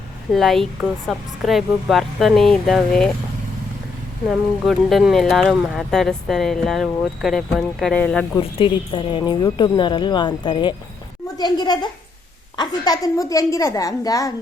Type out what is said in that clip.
Like, subscribe ಬರ್ತಾನೇ ಇದ್ದಾವೆ. ನಮ್ಮ ಗುಂಡನ್ನ ಎಲ್ಲರೂ ಮಾತಾಡಿಸ್ತಾರೆ. ಎಲ್ಲರೂ ಹೋದ ಕಡೆ ಬಂದ ಕಡೆ ಎಲ್ಲ ಗುರ್ತಿಡಿತಾರೆ. ನೀವು ಯೂಟ್ಯೂಬ್ನವರಲ್ವಾ ಅಂತಾರೆ. ಮೂತಿ ಹೆಂಗಿರದ? ಆರ್ತಿ ತಾತನ ಮೂತಿ ಹೆಂಗಿರದ? ಹಂಗ.